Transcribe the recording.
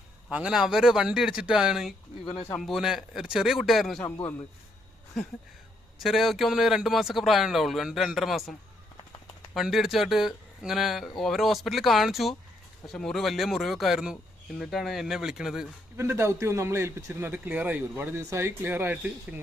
അങ്ങനെ അവര് വണ്ടി അടിച്ചിട്ടാണ് ഇവനെ ശംഭുവിനെ, ഒരു ചെറിയ കുട്ടിയായിരുന്നു ശംഭു അന്ന്, ചെറിയ ഒക്കെ ഒന്ന് 2 മാസമൊക്കെ പ്രായം ഉണ്ടാവുള്ളൂ, 2-2.5 മാസം. വണ്ടി അടിച്ചിട്ട് ഇങ്ങനെ അവരെ ഹോസ്പിറ്റലിൽ കാണിച്ചു. പക്ഷെ മുറി വലിയ മുറിവൊക്കെ ആയിരുന്നു. എന്നിട്ടാണ് എന്നെ വിളിക്കണത്. ഇവന്റെ ദൗത്യവും നമ്മളെ ഏൽപ്പിച്ചിരുന്നത് അത് ക്ലിയർ ആയി, ഒരുപാട് ദിവസമായി ക്ലിയർ ആയിട്ട്.